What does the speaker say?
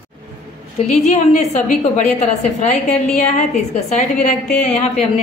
तो लीजिए, हमने सभी को बढ़िया तरह से फ्राई कर लिया है। तो इसको साइड में रखते हैं। यहाँ पे हमने